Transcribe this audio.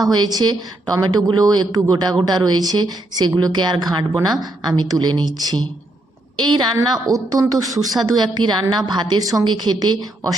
হয়েছে, টমেটোগুলোও একটু গোটা গোটা রয়েছে, সেগুলোকে আর ঘাঁটবো না, আমি তুলে নিচ্ছি। এই রান্না অত্যন্ত সুস্বাদু একটি রান্না, ভাতের সঙ্গে খেতে।